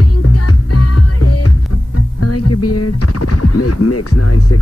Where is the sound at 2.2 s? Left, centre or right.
Left.